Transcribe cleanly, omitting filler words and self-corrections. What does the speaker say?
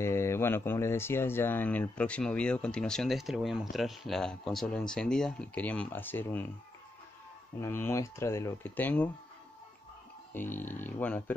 Bueno, como les decía, ya en el próximo video, continuación de este, les voy a mostrar la consola encendida. Quería hacer una muestra de lo que tengo. Y bueno, espero.